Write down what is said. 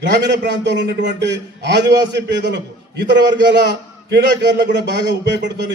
గ్రామీణ ప్రాంతంలో ఉన్నటువంటి ఆదివాసీ పేదలకు, ఇతర వర్గాల క్రీడాకారులకు కూడా బాగా ఉపయోగపడుతుంది.